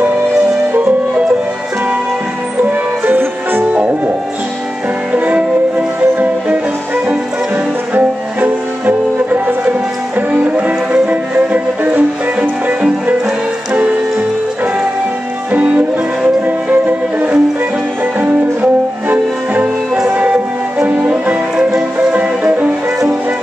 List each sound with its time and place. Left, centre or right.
3.1 s music: right
3.7 s music: right
5.1 s music: right
15.5 s music: right
16.8 s music: right
22.1 s music: right